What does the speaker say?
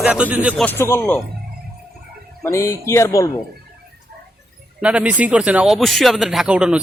এতদিন যে কষ্ট করলো, মানে কি আর বলবো না, এটা মিসিং করছে না, অবশ্যই আপনাদের ঢাকা উঠানো।